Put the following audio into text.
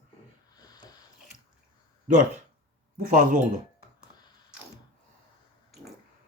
4. Bu fazla oldu.